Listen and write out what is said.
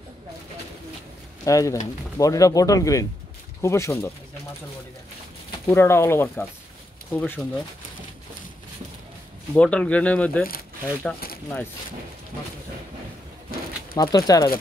এই যে দেখেন বডিটা বটল গ্রিন, খুবই সুন্দর, পুরোটা অল ওভার কাজ, খুবই সুন্দর। বটল গ্রিনের মধ্যে শাড়িটা নাইস, মাত্র 4000।